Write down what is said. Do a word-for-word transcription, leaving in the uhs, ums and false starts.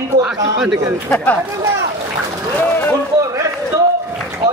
उनको काम दो, उनको रेस्ट दो।